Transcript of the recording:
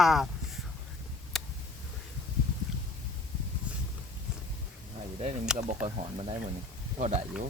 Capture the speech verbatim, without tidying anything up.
อยู่ได้นี่มันก็บ่ค่อยหอนมันได้หมดนี่พอได้อยู่.